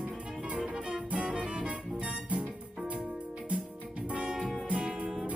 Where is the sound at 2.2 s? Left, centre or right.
Right.